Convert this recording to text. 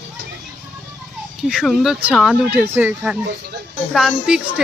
কি সুন্দর চাঁদ উঠেছে এখানে। প্রান্তিক।